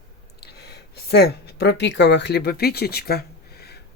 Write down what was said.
Все, пропікала хлібопічечка.